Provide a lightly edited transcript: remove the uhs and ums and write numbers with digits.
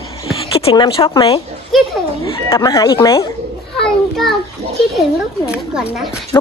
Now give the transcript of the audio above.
คิดถึงนำโชคไหม คิดถึง กลับมาหาอีกไหม ท่านก็คิดถึงลูกหนูก่อนนะ